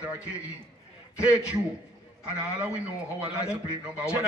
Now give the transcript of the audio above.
K-E, K-Q. And all we know how a license plate number one.